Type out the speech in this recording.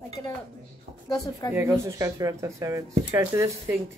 Like it up. Go subscribe. Yeah, go subscribe to Reptile 7. Subscribe to this thing.